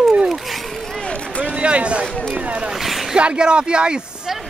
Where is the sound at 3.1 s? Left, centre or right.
Right.